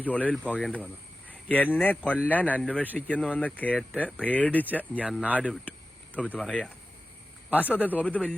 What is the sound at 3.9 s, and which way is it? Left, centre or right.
Speech, right.